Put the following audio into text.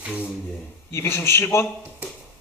예. 237번?